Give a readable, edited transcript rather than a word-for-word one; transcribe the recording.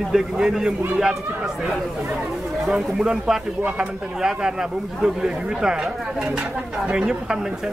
Dégg ngeen yëngu lu yàgg ci Pastef, donc mu doon parti boo xamante ni yaakaar naa ba mu juddóog léegi 8 ans la, mais ñëpp xam nañ seen.